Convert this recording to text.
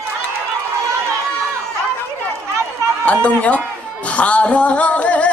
안동역 바람에.